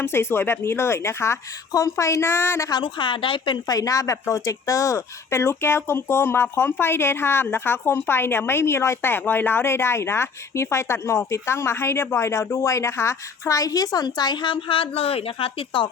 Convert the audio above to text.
สวยๆแบบนี้เลยนะคะ โคมไฟหน้านะคะ ลูกค้าได้เป็นไฟหน้าแบบโปรเจคเตอร์ เป็นลูกแก้วกลมๆ มาพร้อมไฟ daytime นะคะ โคมไฟเนี่ยไม่มีรอยแตกรอยร้าวใดๆนะ มีไฟตัดหมอกติดตั้งมาให้เรียบร้อยแล้วด้วยนะคะ ใครที่สนใจห้ามพลาดเลยนะคะ ติดต่อ